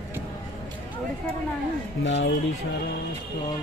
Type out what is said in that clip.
ଓଡ଼ିଶାର ନାହିଁ। ନା, ଓଡ଼ିଶାର ଷ୍ଟଲ୍।